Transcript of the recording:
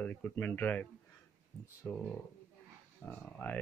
recruitment drive. So I